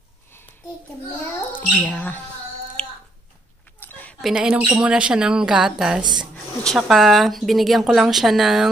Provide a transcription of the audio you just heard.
Yeah. Pinainom ko muna siya ng gatas. At saka, binigyan ko lang siya ng